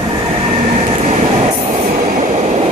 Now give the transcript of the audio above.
(no speech)